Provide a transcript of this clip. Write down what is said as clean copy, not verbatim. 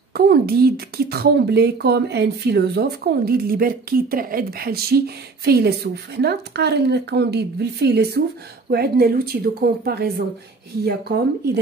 Candide qui tremblait comme un philosophe، Candide اللي بارك كيترعد بحال شي فيلسوف. هنا تقارن لنا Candide بالفيلسوف وعندنا l'outil de comparaison هي comme. إذا.